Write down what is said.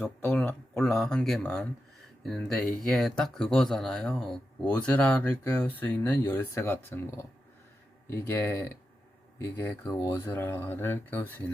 꼴랑 한 개만 있는데 이게 딱 그거잖아요. 워즈라를 깨울 수 있는 열쇠 같은 거. 이게 그 워즈라를 깨울 수 있는.